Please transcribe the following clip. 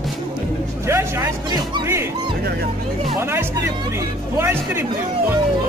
Yes, ice cream free. One ice cream free. Two ice cream free.